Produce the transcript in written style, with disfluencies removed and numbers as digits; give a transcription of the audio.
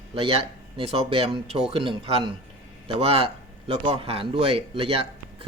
ระยะในซอฟต์แวร์มันโชว์ขึ้น 1,000 แต่ว่าแล้วก็หารด้วยระยะ